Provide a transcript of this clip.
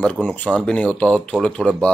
को नुकसान भी नहीं होता और थोड़े थोड़े।